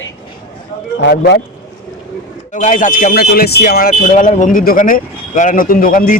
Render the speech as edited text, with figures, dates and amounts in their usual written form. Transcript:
একবার। তো গাইস, আজকে আমরা চলে এসেছি আমার ছোটবেলার বন্ধুর দোকানে। এবার নতুন দোকান দিয়ে।